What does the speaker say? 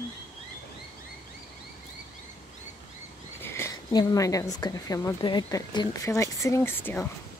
Never mind, I was going to film a bird, but didn't feel like sitting still.